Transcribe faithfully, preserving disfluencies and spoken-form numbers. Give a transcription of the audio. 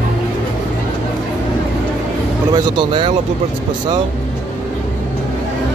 Parabéns ao Tondela pela participação.